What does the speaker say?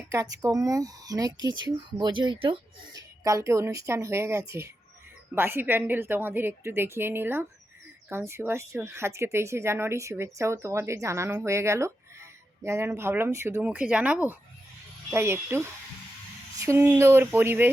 কাজকর্ম অনেক কিছু বোঝোই তো, কালকে অনুষ্ঠান হয়ে গেছে। বাসি প্যান্ডেল তোমাদের একটু দেখিয়ে নিলাম, কারণ সুভাষ আজকে 23শে জানুয়ারি, শুভেচ্ছাও তোমাদের জানানো হয়ে গেল। যা যেন ভাবলাম শুধু মুখে জানাবো, তাই একটু সুন্দর পরিবেশ।